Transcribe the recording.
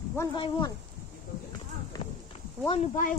One by one. One by.